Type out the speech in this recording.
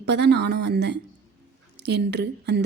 இப்பதான் நானும் வந்தேன் என்று அந்த.